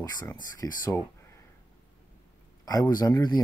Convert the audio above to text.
Sense. Okay, so I was under the